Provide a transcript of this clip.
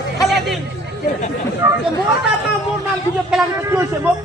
ফেলে দিন। মোর বাপ মা মোর নাম থুইছে ফেলানি, কি হইছে মোক?